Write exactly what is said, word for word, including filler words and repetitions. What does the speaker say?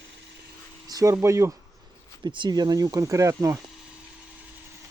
Сьорбаю. Підсів я на нього конкретно.